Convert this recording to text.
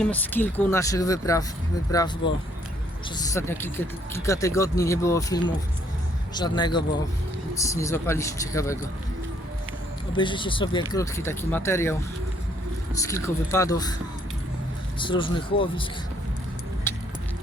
Z kilku naszych wypraw, bo przez ostatnie kilka tygodni nie było filmów żadnego, bo nic nie złapaliśmy ciekawego. Obejrzyjcie sobie krótki taki materiał z kilku wypadów z różnych łowisk.